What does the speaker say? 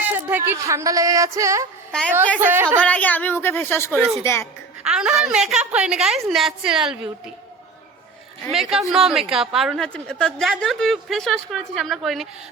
ঢেকি ঠান্ডা লেগে গেছে। তাই সবার আগে আমি মুখে ফেস ওয়াশ করেছি, দেখ। আমরা মেকআপ করিনি guys, natural beauty, makeup no makeup. Arun হচ্ছে তো যার জন্য তুই ফেস ওয়াশ করেছিস, আমরা করিনি।